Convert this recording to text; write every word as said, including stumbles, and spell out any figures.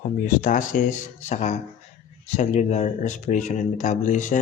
Homeostasis, saka cellular respiration and metabolism.